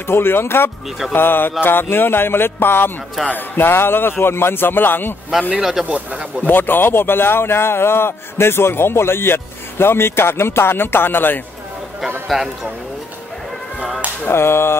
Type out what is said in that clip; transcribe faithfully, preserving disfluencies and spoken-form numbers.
ถั่วเหลืองครับ มีกาก เอ่อกากเนื้อในเมล็ดปาล์ม ใช่ นะฮะแล้วก็ส่วนมันสำปะหลัง มันนี้เราจะบดนะครับบด บดอ๋อบดมาแล้วนะแล้วในส่วนของบดละเอียด แล้วมีกากน้ำตาลน้ำตาลอะไร กากน้ำตาลของ เอ่อ